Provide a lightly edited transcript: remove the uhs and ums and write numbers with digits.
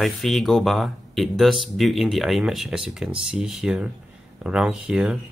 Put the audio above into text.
HiFi Go Bar, it does build in the iMatch, as you can see here, around here.